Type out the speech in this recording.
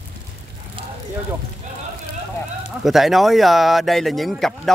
Có thể nói đây là những cặp đấu.